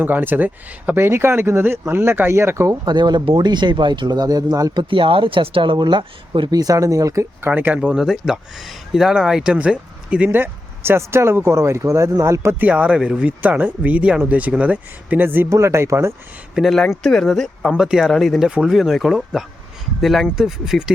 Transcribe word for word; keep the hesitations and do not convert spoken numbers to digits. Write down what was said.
കാണിച്ചത്. അപ്പോൾ എനിക്ക് കാണിക്കുന്നത് നല്ല കയ്യിറക്കവും അതേപോലെ ബോഡി ഷേപ്പ് ആയിട്ടുള്ളത്, അതായത് നാൽപ്പത്തി ആറ് ചെസ്റ്റ് അളവുള്ള ഒരു പീസാണ് നിങ്ങൾക്ക് കാണിക്കാൻ പോകുന്നത്. ഇതാ ഇതാണ് ഐറ്റംസ്. ഇതിന്റെ ചെസ്റ്റ് അളവ് കുറവായിരിക്കും, അതായത് നാൽപ്പത്തി ആറ് വരും. വിത്താണ്, വീതിയാണ് ഉദ്ദേശിക്കുന്നത്. പിന്നെ സിബുള്ള ടൈപ്പാണ്. പിന്നെ ലെങ്ത്ത് വരുന്നത് അമ്പത്തി ആറാണ്. ഇതിന്റെ ഫുൾ വ്യൂ നോക്കിക്കോളൂ. ഇതാ ഇത് ലെങ്ത്ത് ഫിഫ്റ്റി.